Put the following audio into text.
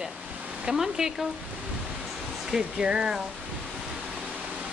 Come on, Keiko. Good girl.